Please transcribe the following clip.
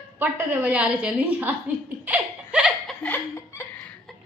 पट दे बाजार चली जाती थी।